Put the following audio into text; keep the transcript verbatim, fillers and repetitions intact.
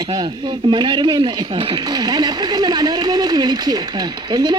മനോരമയെന്ന്. ഞാൻ അപ്പൊ തന്നെ മനോരമയിലേക്ക് വിളിച്ച്. എന്തിനാ?